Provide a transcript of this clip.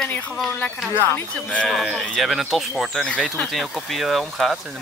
Ben hier gewoon lekker aan het genieten op de Nee, jij bent een topsporter en ik weet hoe het in jouw kopje omgaat. En